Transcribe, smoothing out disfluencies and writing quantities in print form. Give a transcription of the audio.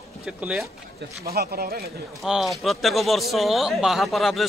ᱪᱮᱫ ᱠᱚ ᱞᱟᱹᱭᱟ? ᱵᱟᱦᱟ ᱯᱚᱨᱚᱵᱽ ᱨᱮ ᱮᱱᱮᱡ ᱦᱩᱭᱩᱜᱼᱟ᱾ ᱦᱚᱸ, ᱯᱨᱚᱛᱮᱠ ᱵᱚᱨᱥᱚ ᱵᱟᱦᱟ ᱯᱚᱨᱚᱵᱽ ᱨᱮ।